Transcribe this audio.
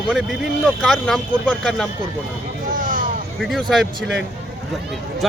মানে বিভিন্ন কার নাম করবো আর কার নাম করবো না। বিডিও সাহেব ছিলেন।